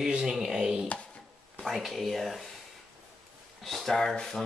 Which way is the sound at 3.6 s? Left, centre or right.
Centre.